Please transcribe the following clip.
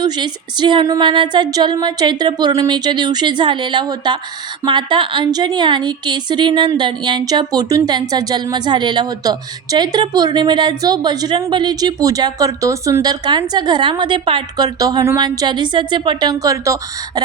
दिवशीच श्री हनुमानाचा जन्म चैत्र पौर्णिमेच्या दिवशी झालेला होता. माता अंजनी आणि केसरी नंदन यांच्या पोटून त्यांचा जन्म झालेला होता. चैत्र पौर्णिमेला जो बजरंगबलीची पूजा करतो, सुंदरकांडचा घरामध्ये पाठ करतो, हनुमान चालिसाचे पठण करतो.